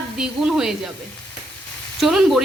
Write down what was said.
দ্বিগুণ হয়ে যাবে। চলুন।